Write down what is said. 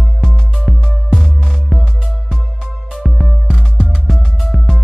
(no speech)